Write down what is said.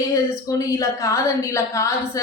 చేసుకొని ఇలా కాదండి, ఇలా కాదు సార్.